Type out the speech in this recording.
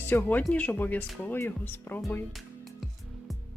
Сьогодні ж обов'язково його спробую.